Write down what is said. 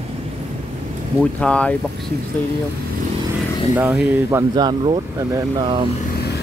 Muay Thai boxing stadium. And down here is Banzan Road, and then.